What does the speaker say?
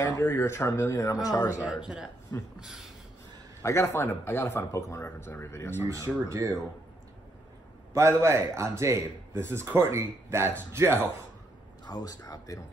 You're a Charmeleon, and I'm a Charizard. Oh my God, shut up. I gotta find a Pokémon reference in every video. You sure do. By the way, I'm Dave. This is Courtney. That's Joe. Oh, stop. They don't.